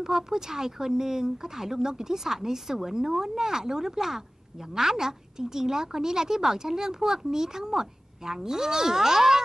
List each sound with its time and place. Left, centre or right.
0.0 s speech: centre